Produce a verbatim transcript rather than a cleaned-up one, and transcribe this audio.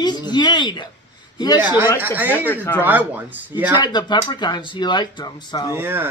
He, he ate it. He actually yeah, I, liked the I ate the dry ones. Yeah. He tried the peppercorns. He liked them. So yeah.